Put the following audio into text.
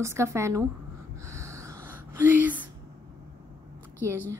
उसका फ़ैन हूँ, प्लीज़ किया जाए।